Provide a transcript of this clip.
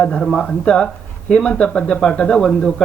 ಧರ್ಮ ಅಂತ ಹೇಮಂತ ಪದ್ಯಪಾಠದ ಒಂದು.